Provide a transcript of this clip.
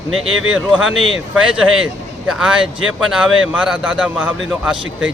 ને એવી રૂહાની ફૈજ હે કે આ જે પણ આવે મારા દાદા મહાબલીનો આશિક થઈ.